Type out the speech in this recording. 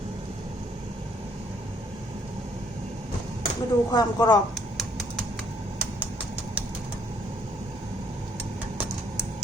มาดูความกรอบ